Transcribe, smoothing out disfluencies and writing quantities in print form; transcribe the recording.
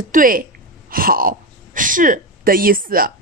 对、好、是的意思。